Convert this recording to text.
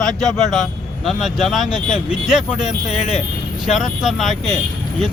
ರಾಜ್ಯ ಬೇಡ, ನನ್ನ ಜನಾಂಗಕ್ಕೆ ವಿದ್ಯೆ ಕೊಡಿ ಅಂತ ಹೇಳಿ ಷರತ್ತನ್ನು ಹಾಕಿ ಈ.